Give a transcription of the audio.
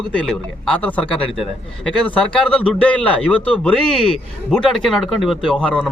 ಯೋಗ್ಯತೆ ಇಲ್ಲ ಇವರಿಗೆ. ಆ ಥರ ಸರ್ಕಾರ ನಡೀತಿದೆ. ಯಾಕಂದ್ರೆ ಸರ್ಕಾರದಲ್ಲಿ ದುಡ್ಡೇ ಇಲ್ಲ. ಇವತ್ತು ಬರೀ ಬೂಟಾಟಿಕೆ ನಡ್ಕೊಂಡು ಇವತ್ತು ವ್ಯವಹಾರವನ್ನು.